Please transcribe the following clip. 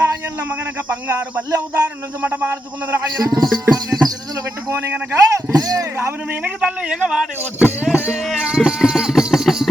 ఎల్లమ్మ గనక బంగారు బల్లి అవతారం నుంచి మట మార్చుకున్నది రాయన. 12 సిరుసులు పెట్టుకొని గనక రావుని మీనకి తల్లి ఎగవాడి వచ్చే.